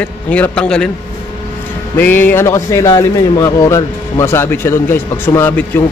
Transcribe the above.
Ang hirap tanggalin. May ano kasi sa ilalim yan, yung mga coral. Sumasabit siya doon guys. Pag sumabit yung